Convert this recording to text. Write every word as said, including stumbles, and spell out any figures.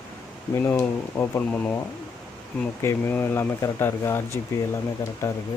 Menu open பண்ணுவோம். Okay, menu எல்லாமே கரெக்டாக இருக்குது. ஆர்ஜிபி எல்லாமே கரெக்டாக இருக்குது.